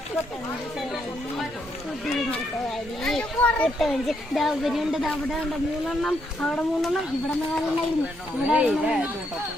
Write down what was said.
കുട്ടവഞ്ചി, അവരുണ്ട്, അവിടെ ഉണ്ട് മൂന്നെണ്ണം, അവിടെ മൂന്നെണ്ണം, ഇവിടെ നാലെണ്ണായിരുന്നു, ഇവിടെ.